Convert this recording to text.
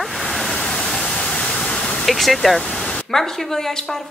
Ik zit er. Maar misschien wil jij sparen.